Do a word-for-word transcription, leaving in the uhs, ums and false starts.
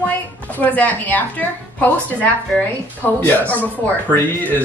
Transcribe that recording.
Wipe. So what does that mean, after? Post is after, right? Post yes. Or before? Pre is